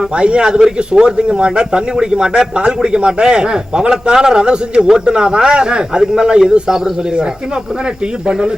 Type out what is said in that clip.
பையன் அது வரைக்கும் சோறு திங்க மாட்டேன், தண்ணி குடிக்க மாட்டேன், பால் குடிக்க மாட்டேன், பவளத்தால ரதம் செஞ்சு ஓட்டுனாதான் அதுக்கு மேல நான் எதுவும் சாப்பிடுன்னு சொல்லியிருக்கிறேன். சத்தியமா அப்பதானே டீ பண்ணல.